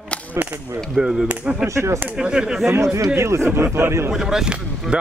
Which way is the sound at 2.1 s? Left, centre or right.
Centre.